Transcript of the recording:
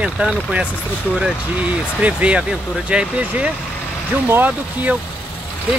Tentando com essa estrutura de escrever aventura de RPG de um modo que eu